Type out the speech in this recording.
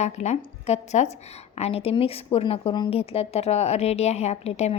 टाकला कच्चाच आणि ते मिक्स पूर्ण करून घेतलं. तर रेडी आहे आपले टमॅटो.